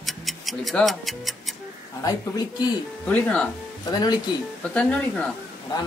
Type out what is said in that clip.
വിളിക്കാ. അടാ ഇപ്പൊ വിളിക്ക്. വിളിക്കണ? ഇപ്പൊ തന്നെ വിളിക്ക്. ഇപ്പൊ തന്നെ വിളിക്കണ? എടാ.